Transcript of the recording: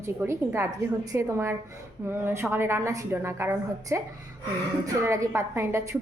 করি, কিন্তু আজকে হচ্ছে তোমার সকালে রান্না ছিল না, কারণ হচ্ছে ছেলেরা যে পাথফাইন্ডার ছুটি।